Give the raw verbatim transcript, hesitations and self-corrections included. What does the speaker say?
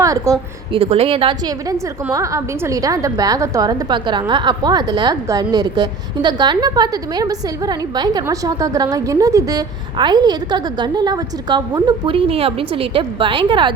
இருக்கும், இதுக்குள்ளே ஏதாச்சும் எவிடன்ஸ் இருக்குமா அப்படின்னு சொல்லிட்டு அந்த பேக்கை திறந்து பார்க்குறாங்க. அப்போ அதில் கன் இருக்குது. இந்த கன்னை பார்த்ததுமே நம்ம செல்வராணி பயங்கரமாக ஷாக் ஆகுறாங்க. என்னது இது, அயலி எதுக்காக கன்னெல்லாம் வச்சிருக்கா, ஒன்றும் புரியலையே அப்படின்னு சொல்லிட்டு பயங்கர.